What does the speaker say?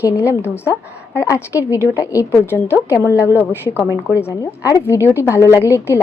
খেয়ে নিলাম ধোসা। আর আজকের ভিডিওটা এই পর্যন্ত। কেমন লাগলো অবশ্যই কমেন্ট করে জানিও। আর ভিডিওটি ভালো লাগলে একটি